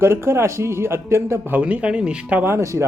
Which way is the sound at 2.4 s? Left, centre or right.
Right.